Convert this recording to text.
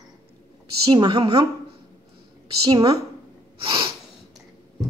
Pişeyim mi ham ham? Pişeyim mi?